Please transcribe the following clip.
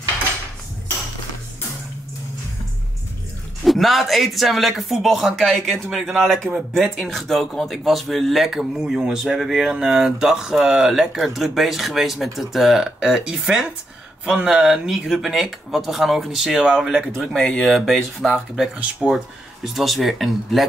Na het eten zijn we lekker voetbal gaan kijken. En toen ben ik daarna lekker mijn bed ingedoken. Want ik was weer lekker moe, jongens. We hebben weer een dag lekker druk bezig geweest met het event van Niek, Ruud en ik. Wat we gaan organiseren, waren we lekker druk mee bezig vandaag. Ik heb lekker gesport. Dus het was weer een lekker